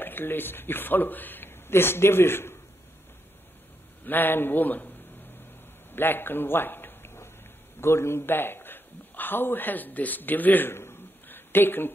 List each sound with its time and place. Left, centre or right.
0.0 s speech: left
4.0 s a man's voice: left
5.9 s a man's voice: left